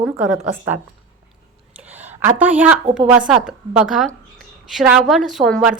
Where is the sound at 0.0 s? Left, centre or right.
Centre.